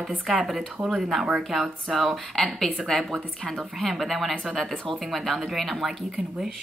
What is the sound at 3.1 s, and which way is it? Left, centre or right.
Speech, left.